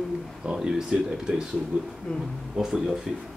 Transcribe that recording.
Or if you say the appetite is so good, what food you feed?